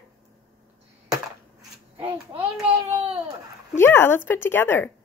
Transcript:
Yeah, let's put it together.